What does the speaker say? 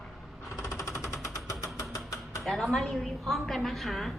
เดี๋ยวเรามารีวิวห้องกันนะคะ